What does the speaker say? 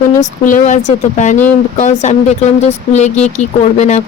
জন্য স্কুলেও আজ যেতে পারিনি, because আমি দেখলাম যে স্কুলে গিয়ে কি করবে না।